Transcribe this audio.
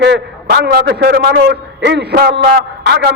বাংলাদেশের মানুষ ইনশাআল্লাহ আগামী।